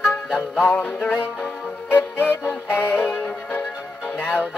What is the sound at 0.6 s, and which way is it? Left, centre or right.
Music, left.